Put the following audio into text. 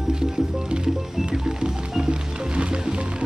(no speech)